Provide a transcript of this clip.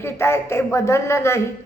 Ticket आहे ते बदललं नाही.